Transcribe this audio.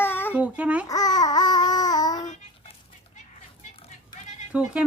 ถูกใช่ไหม ถูกใช่ไหม